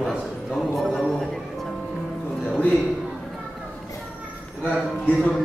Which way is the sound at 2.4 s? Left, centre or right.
Centre.